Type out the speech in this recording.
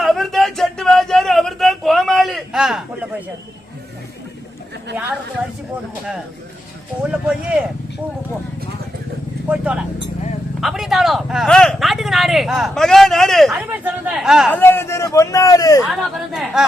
அவர்தான் சட்டு வாஜாரு, அவர்தான் கோமாளி. உள்ள போய் சார், நீ யாருக்கு அரிசி போடுமோ உள்ள போய் பூங்கு போ, போய் தொலை. அப்படி தாலும் நாட்டுக்கு நாடு மகா நாடு, அருமை சிறந்த அழகு திரு பொன்னாடு, ஆனா பிறந்த.